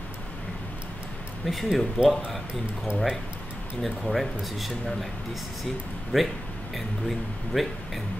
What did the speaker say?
Make sure your board are in the correct position now, like this. You see, red and green, red and